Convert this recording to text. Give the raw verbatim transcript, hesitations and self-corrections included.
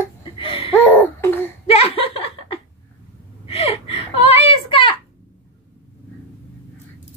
Oh, ayos ka!